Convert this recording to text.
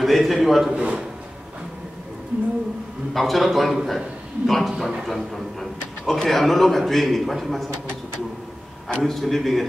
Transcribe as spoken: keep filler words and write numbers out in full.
They tell you what to do. No. Bakutshela don't kuphela. Don't, don't, don't, don't, don't. Okay, I'm no longer doing it. What am I supposed to do? I'm used to living a